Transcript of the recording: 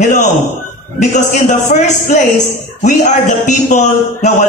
Hello? Because in the first place, we are the people nga.